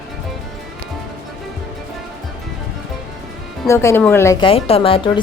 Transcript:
നമുക്കതിന് മുകളിലേക്കായി ടൊമാറ്റോ.